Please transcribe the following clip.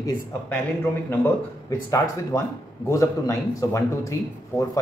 Is a palindromic number which starts with 1, goes up to 9. So 1, 2, 3, 4, 5.